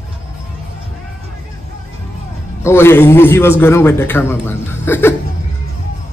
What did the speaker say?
Oh yeah, he was going with the cameraman.